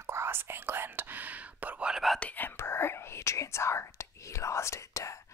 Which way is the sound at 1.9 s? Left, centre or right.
Centre.